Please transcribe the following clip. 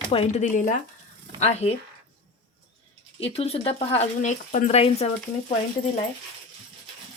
Point दिलेला आहे. इथून सुद्धा पहा, अजून एक 15 इंचावरती मी पॉईंट दिला आहे.